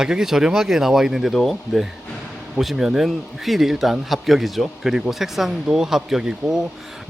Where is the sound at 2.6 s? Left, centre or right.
Centre.